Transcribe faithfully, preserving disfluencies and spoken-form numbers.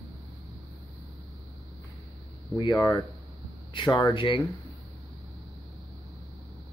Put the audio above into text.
We are charging.